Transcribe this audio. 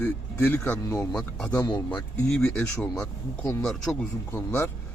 Delikanlı olmak, adam olmak, iyi bir eş olmak, bu konular çok uzun konular.